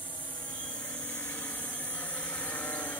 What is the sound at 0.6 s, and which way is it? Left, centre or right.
Vehicle, left.